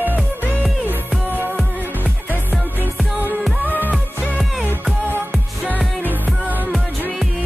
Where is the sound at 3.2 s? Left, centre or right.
Right.